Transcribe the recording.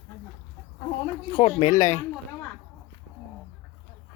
โอ้โหมันกิน โคตรเหม็นเลย หมดแล้วอ่ะ